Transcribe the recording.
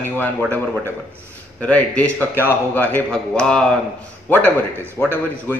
नहीं हुआ and whatever whatever, right? देश का क्या होगा, हे भगवान, whatever it is, whatever is going.